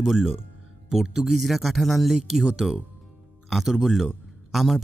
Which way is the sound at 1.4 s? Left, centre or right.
Centre.